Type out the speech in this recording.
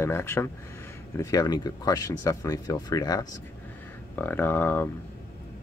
In action. And if you have any good questions, definitely feel free to ask. But